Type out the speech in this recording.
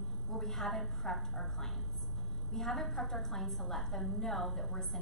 where we haven't prepped our clients. We haven't prepped our clients to let them know that we're sending.